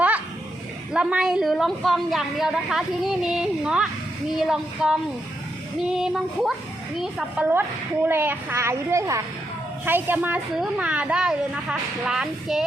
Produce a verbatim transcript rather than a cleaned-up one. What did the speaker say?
ละไมหรือลองกองอย่างเดียวนะคะ ที่นี่มีเงาะมีลองกอง มีมังคุด มีสับปะรดภูแลขายด้วยค่ะ ใครจะมาซื้อมาได้เลยนะคะ ร้านเจ๊